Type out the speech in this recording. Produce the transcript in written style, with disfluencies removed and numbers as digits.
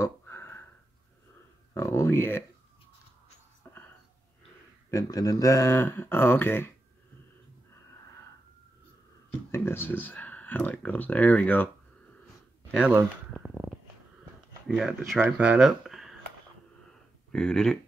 Oh yeah. Dun, dun, dun, dun. Oh, okay. I think this is how it goes. There we go. Hello. We got the tripod up.